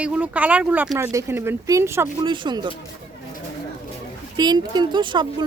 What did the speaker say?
এগুলো কালারগুলো আপনারা দেখে নেবেন। প্রিন্ট সবগুলোই সুন্দর, প্রিন্ট কিন্তু সবগুলো।